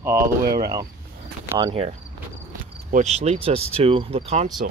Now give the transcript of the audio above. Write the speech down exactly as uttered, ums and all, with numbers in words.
all the way around on here, which leads us to the console.